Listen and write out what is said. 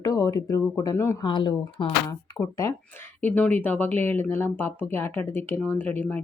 ಅವರಿಬ್ರಿಗೂ ಕೂಡ ಹಾಲು ಕೊಟ್ಟೆ. ಇದು ನೋಡಿ, ಇದು ಆವಾಗಲೇ ಹೇಳಿದ್ನಲ್ಲ, ನಮ್ಮ ಪಾಪುಗೆ ಆಟ ಆಡೋದಕ್ಕೇನೋ ಒಂದು ರೆಡಿ ಮಾಡಿ.